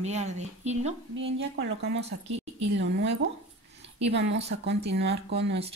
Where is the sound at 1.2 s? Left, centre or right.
Right.